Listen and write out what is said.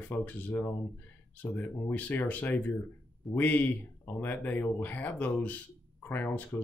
Focuses it on, so that when we see our Savior, we on that day will have those crowns, because